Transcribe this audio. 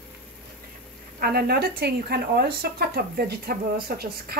And another thing, you can also cut up vegetables such as